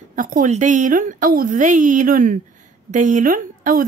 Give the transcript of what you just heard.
نقول ديل أو ذيل، ديل أو.